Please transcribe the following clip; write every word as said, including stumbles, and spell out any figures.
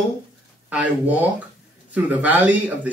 I walk through the valley of the